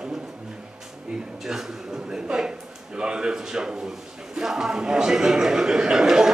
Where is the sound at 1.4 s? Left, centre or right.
Centre.